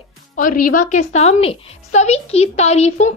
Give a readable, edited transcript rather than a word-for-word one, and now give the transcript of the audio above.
और रीवा के सामने सभी की तारीफों।